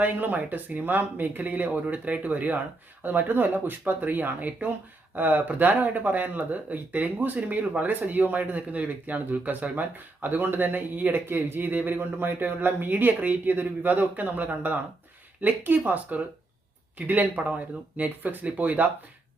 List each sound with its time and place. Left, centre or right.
0.0 s speech: right